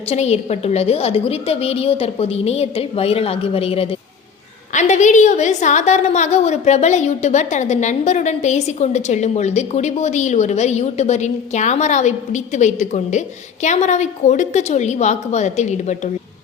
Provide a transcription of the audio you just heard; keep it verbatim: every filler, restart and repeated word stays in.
பிரச்சனை ஏற்பட்டுள்ளது. அது குறித்த வீடியோ தற்போது இணையத்தில் வைரலாகி வருகிறது. அந்த வீடியோவில் சாதாரணமாக ஒரு பிரபல யூடியூபர் தனது நண்பருடன் பேசிக்கொண்டு செல்லும் பொழுது குடிபோதையில் ஒருவர் யூடியூபரின் கேமராவை பிடித்து வைத்துக்கொண்டு கேமராவை கொடுக்க சொல்லி வாக்குவாதத்தில் ஈடுபட்டுள்ளார்.